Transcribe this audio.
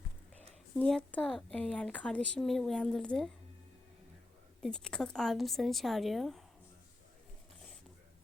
Nihat da yani kardeşim beni uyandırdı. Dedi ki kalk, abim seni çağırıyor.